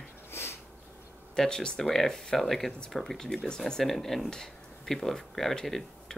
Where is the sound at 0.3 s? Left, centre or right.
Left.